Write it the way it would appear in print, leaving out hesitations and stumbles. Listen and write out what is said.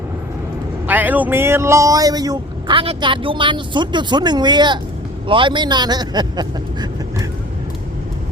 แต่ลูกนี้ลอยไปอยู่ค้างอากาศอยู่มัน 0.01 วิอะลอยไม่นานฮะ